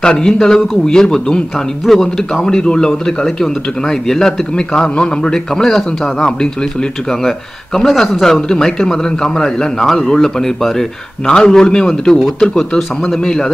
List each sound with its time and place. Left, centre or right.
0.0 s a man's voice: centre
1.9 s a man's voice: centre
2.3 s a man's voice: centre
12.7 s a man's voice: centre
13.2 s a man's voice: centre